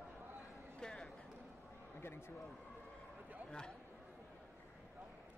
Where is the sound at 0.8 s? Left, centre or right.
Centre.